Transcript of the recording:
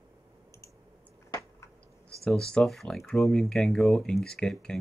Still stuff like Chromium can go, Inkscape can